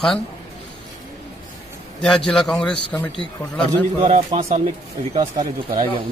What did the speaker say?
खान, देहात जिला कांग्रेस कमेटी कोटड़ा अर्जुन जी द्वारा 5 साल में विकास कार्य जो कराए गए।